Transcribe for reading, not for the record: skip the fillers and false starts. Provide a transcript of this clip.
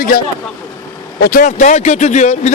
Gel. O taraf daha kötü diyor. Bir